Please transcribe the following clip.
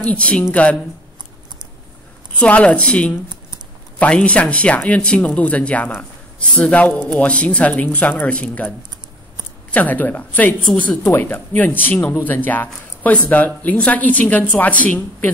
一氢根抓了氢，反应向下，因为氢浓度增加嘛，使得我形成磷酸二氢根，这样才对吧？所以猪是对的，因为你氢浓度增加，会使得磷酸一氢根抓氢变。